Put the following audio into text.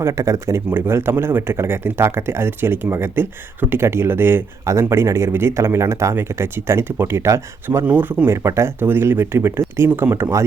கட்ட கருத்து கணிப்பு முடிவுகள் தமிழக வெற்றிக் கழகத்தின் தாக்கத்தை அதிர்ச்சி அளிக்கும் வகத்தில் சுட்டிக்காட்டியுள்ளது. அதன்படி நடிகர் விஜய் தலைமையிலான தவெக கட்சி தனித்து போட்டியிட்டால் சுமார் 100க்கும் மேற்பட்ட தொகுதிகளில் வெற்றி பெற்று திமுக மற்றும்